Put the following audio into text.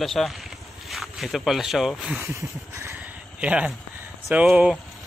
Siya. Ito pala siya, oh. Yan. So,